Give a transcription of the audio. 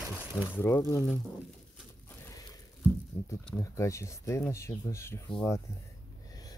Все зроблено. Тут м'яка частина, щоб шліфувати.